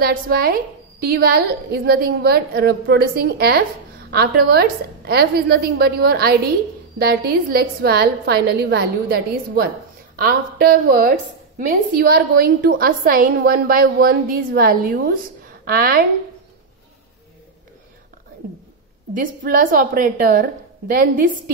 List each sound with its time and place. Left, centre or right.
0.0 s a woman's voice: right
19.1 s a woman's voice: right